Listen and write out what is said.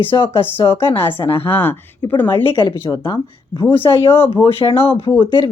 విశోకశోక నాశనః. ఇప్పుడు మళ్ళీ కలిపి చూద్దాం. భూషయో భూషణో భూతిర్.